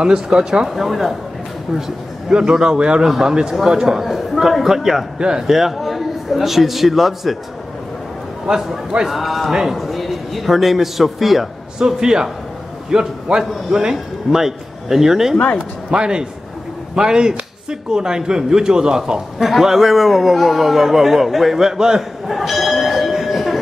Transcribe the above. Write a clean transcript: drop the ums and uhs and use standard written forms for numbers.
Burmese culture? Your daughter wearing Burmese culture. Yeah. Yeah. Yeah. She loves it. What's name? Her name is Sophia. Sophia. What's your name? Mike. And your name? Mike. My name 609 twin မျိုးကျော်စွာခေါ် Wait, wait, wait, whoa, whoa, whoa, whoa, whoa, whoa, whoa, wait, wait, what?